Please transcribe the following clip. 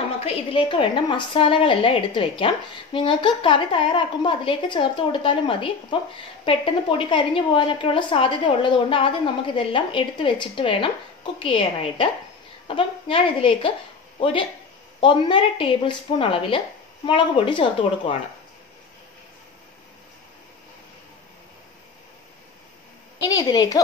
നമുക്ക് ഇതിലേക്ക് വേണ്ട മസാലകളെല്ലാം എടുത്തു വെക്കാം. നിങ്ങൾക്ക് കറി തയ്യാറാക്കുമ്പോൾ അതിലേക്ക് ചേർത്ത് കൊടുത്താലും മതി. അപ്പം പെട്ടെന്ന് പൊടി കരിഞ്ഞു പോകാനൊക്കെയുള്ള സാധ്യത ഉള്ളതുകൊണ്ട് ആദ്യം നമുക്കിതെല്ലാം എടുത്തു വെച്ചിട്ട് വേണം കുക്ക് ചെയ്യാനായിട്ട്. അപ്പം ഞാനിതിലേക്ക് ഒരു 1.5 ടേബിൾ സ്പൂൺ അളവിൽ മുളക് പൊടി ചേർത്ത് കൊടുക്കുവാണ്. ഇനി ഇതിലേക്ക്